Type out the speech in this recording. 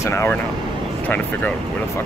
An hour now, trying to figure out where the fuck.